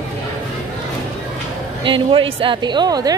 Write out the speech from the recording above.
And where is Ate? Oh, there.